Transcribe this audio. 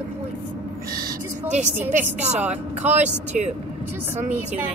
Disney Pixar Cars 2 coming to.